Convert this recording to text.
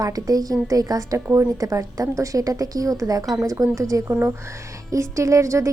বাটিতেই কিন্তু এই কাজটা করে নিতে পারতাম। তো সেটাতে কি হতো দেখো, আমরা কিন্তু যে কোনো স্টিলের যদি